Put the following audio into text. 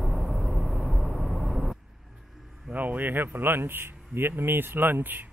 Well, we have lunch, Vietnamese lunch.